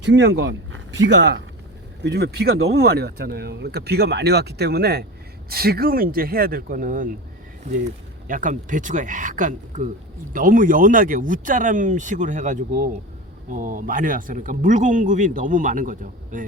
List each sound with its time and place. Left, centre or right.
0.0 s speech: right
8.3 s speech: right